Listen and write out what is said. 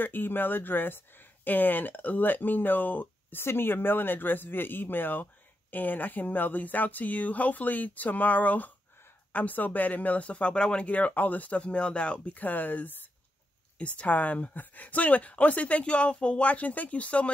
Your email address and let me know, send me your mailing address via email, and I can mail these out to you. Hopefully tomorrow. I'm so bad at mailing stuff out, but I want to get all this stuff mailed out because it's time. So anyway, I want to say thank you all for watching. Thank you so much.